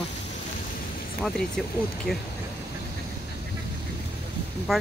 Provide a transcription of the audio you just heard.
Смотрите, утки.